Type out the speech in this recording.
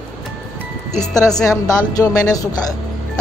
इस तरह से हम दाल जो मैंने सुखा।